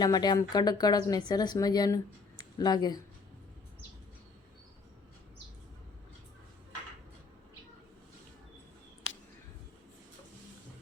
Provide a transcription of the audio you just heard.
એટલા માટે આમ કડક કડક ને સરસ મજાનું લાગે.